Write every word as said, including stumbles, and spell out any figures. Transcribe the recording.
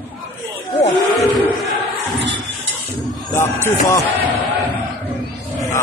Nah, too far.